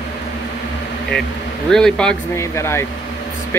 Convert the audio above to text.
It really bugs me that I